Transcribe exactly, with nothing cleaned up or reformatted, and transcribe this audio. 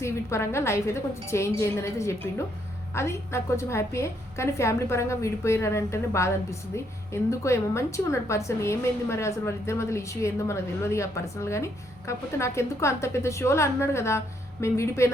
వీటి పరంగా లైఫ్ అయితే కొంచెం చేంజ్ అయిందని అయితే చెప్పిండు. అది నాకు కొంచెం హ్యాపీయే. కానీ ఫ్యామిలీ పరంగా విడిపోయారు అని అంటేనే బాధ అనిపిస్తుంది. ఎందుకో ఏమో, మంచిగా ఉన్నాడు పర్సన్, ఏమైంది మరి అసలు వాళ్ళిద్దరి మధ్యలో ఇష్యూ ఏందో మనకు తెలియదు ఇక పర్సనల్. కానీ కాకపోతే నాకు ఎందుకో అంత పెద్ద షోలో అన్నాడు కదా మేము విడిపోయిన.